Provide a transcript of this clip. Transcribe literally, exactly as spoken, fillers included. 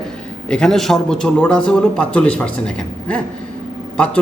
এখানে সর্বোচ্চ লোড আছে হলো পাঁচচল্লিশ পার্সেন্ট এখানে, হ্যাঁ। পাঁচচল্লিশ।